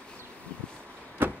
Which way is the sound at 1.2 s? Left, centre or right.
Right.